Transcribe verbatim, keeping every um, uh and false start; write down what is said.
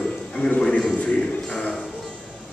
I'm gonna play a new one for you. Uh,